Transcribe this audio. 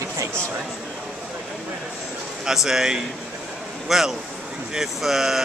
Case, right? As a, well, if.